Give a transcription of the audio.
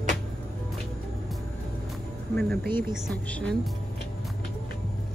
I'm in the baby section.